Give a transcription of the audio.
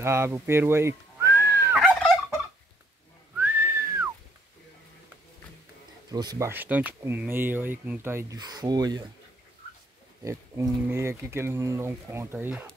Abre o peru aí. Trouxe bastante comer aí, como tá aí de folha. É comer aqui que eles não dão conta aí.